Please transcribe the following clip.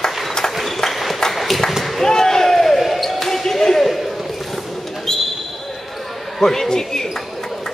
Bien, Chiqui.